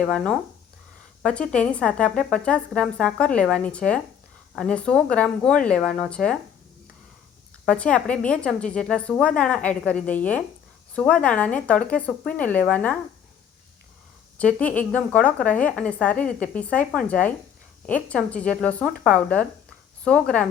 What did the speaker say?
લેવાનો. પછી તેની સાથે આપણે 50 ગ્રામ સાકર લેવાની છે અને 100 ગ્રામ ગોળ લેવાનો છે. પછી આપણે 2 ચમચી જેટલા સુવાદાણા એડ કરી દઈએ. સુવાદાણાને તડકે સૂકવીને લેવાના, જેથી એકદમ કડક રહે અને સારી રીતે પીસાઈ પણ જાય. 1 ચમચી જેટલો સૂંઠ પાવડર, 100 ગ્રામ.